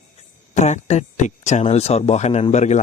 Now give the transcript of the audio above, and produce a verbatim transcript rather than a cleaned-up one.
Tractor tech channel சார்பாக நண்பர்கள்.